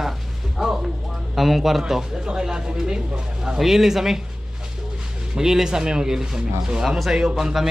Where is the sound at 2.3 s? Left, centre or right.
Centre.